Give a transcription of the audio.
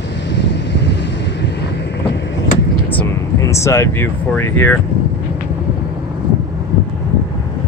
Get some inside view for you here.